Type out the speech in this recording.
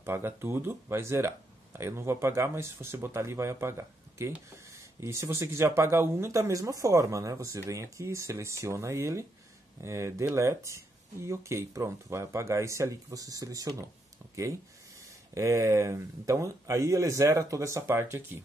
Apaga tudo, vai zerar. Aí eu não vou apagar, mas se você botar ali vai apagar, ok? E se você quiser apagar um, é da mesma forma, né? Você vem aqui, seleciona ele, delete e ok, pronto, vai apagar esse ali que você selecionou, ok? Então aí ele zera toda essa parte aqui.